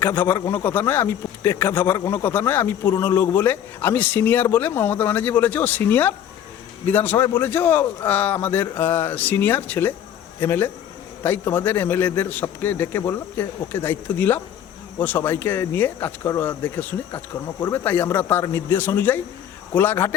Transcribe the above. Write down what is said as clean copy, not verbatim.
টেক্কা দেওয়ার কোনো কথা নয়, আমি টেক্কা দেওয়ার কোনো কথা নয়। আমি পুরনো লোক বলে, আমি সিনিয়র বলে মমতা ব্যানার্জি বলেছে ও সিনিয়র, বিধানসভায় বলেছে ও আমাদের সিনিয়র ছেলে এমএলএ, তাই তোমাদের এমএলএদের সবকে ডেকে বললাম যে ওকে দায়িত্ব দিলাম, ও সবাইকে নিয়ে কাজকর্ম দেখে শুনে কাজকর্ম করবে। তাই আমরা তার নির্দেশ অনুযায়ী কোলাঘাটে।